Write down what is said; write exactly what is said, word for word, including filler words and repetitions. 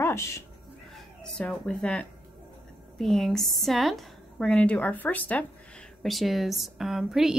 Brush. So with that being said, we're gonna do our first step, which is um, pretty